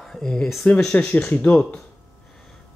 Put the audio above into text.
26 יחידות.